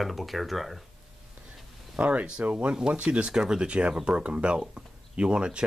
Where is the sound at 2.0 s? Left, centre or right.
Right.